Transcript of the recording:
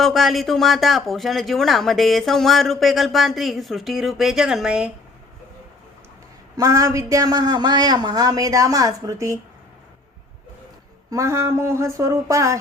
काली तू माता पोषण जीवनामध्ये, संहार रूपे कल्पांत्री सृष्टी रूपे जगन्मये. महाविद्या महामाया महामेधा महास्मृती महामोह स्वरूपा.